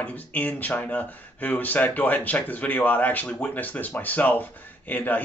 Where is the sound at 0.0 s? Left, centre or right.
Left.